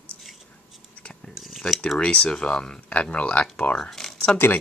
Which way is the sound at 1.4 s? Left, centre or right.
Centre.